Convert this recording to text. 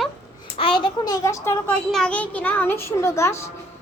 আর এই দেখুন, এই গাছটা হলো কয়েকদিন আগেই কিনা, অনেক সুন্দর গাছ।